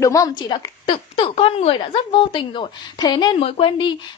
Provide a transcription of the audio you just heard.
Đúng không? Chỉ là tự con người đã rất vô tình rồi, thế nên mới quên đi.